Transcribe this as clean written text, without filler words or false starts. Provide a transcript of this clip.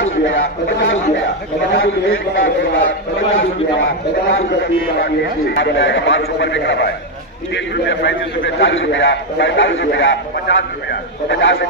रुपया, 50 रुपया, 50 रुपया, एक बार, दो बार, 50 रुपया, 50 रुपया, तीन बार, 5 रुपये बिक रहा है। 30 रुपया, 35 रुपया, 40 रुपया, 45 रुपया, 50 रुपया, 50।